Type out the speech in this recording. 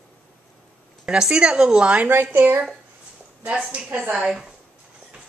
Now see that little line right there? That's because I